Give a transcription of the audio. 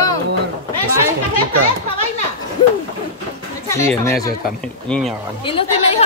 Sí, en ese esta niña, ¿vale? Y no usted me dijo.